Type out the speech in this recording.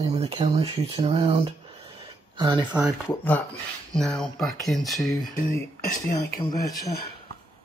With the camera shooting around, and if I put that now back into the SDI converter.